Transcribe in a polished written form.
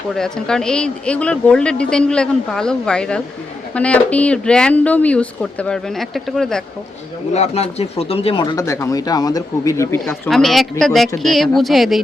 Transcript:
করে আছেন, কারণ এগুলোর গোল্ডের ডিজাইনগুলো এখন ভালো ভাইরাল, মানে আপনি র্যান্ডম ইউজ করতে পারবেন। একটা একটা করে দেখো। এগুলো আপনার যে প্রথম যে মডেলটা দেখাবো, এটা আমাদের খুবই রিপিট কাস্টমার। আমি একটা দেখিয়ে বুঝিয়ে দিই।